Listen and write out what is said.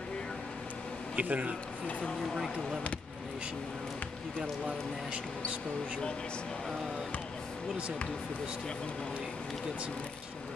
Ethan, you're ranked 11th in the nation now. You got a lot of national exposure. What does that do for this team when you get some national